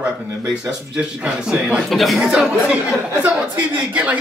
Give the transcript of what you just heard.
Rapping then, basically. That's what you're kind of saying. Like, he's up on TV. He's up on TV again. Like.